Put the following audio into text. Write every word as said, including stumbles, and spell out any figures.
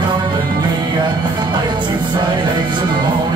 Company. I had two fried eggs in the morning.